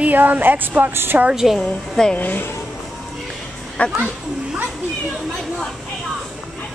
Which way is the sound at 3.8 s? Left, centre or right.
Left.